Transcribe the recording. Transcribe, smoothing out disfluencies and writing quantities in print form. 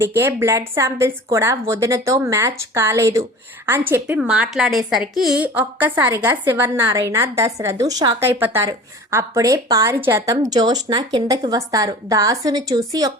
అందుకే blood samples కూడా వదినతో match కాలేదు అని చెప్పి మాట్లాడేసరికి ఒక్కసారిగా శివనారాయణ, దశరథు షాక్ అయిపోతారు. అప్పుడే పారిజాతం, జ్యోత్స్న కిందకి వస్తారు. దాసును చూసి.